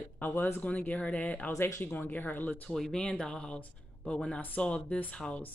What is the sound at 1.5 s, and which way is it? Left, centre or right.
Speech, left.